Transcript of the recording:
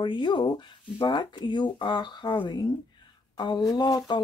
You back you are having a lot